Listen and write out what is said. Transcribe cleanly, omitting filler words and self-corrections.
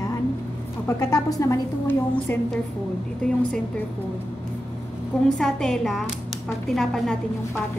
Yan. Pagkatapos naman, ito yung center fold. Ito yung center fold. Kung sa tela, pag tinapal natin yung pattern,